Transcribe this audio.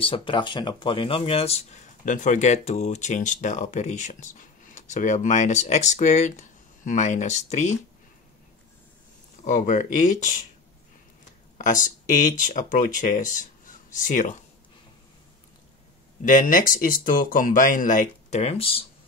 Subtraction of polynomials. Don't forget to change the operations. So we have minus x squared minus 3 over h as h approaches 0. Then next is to combine like terms.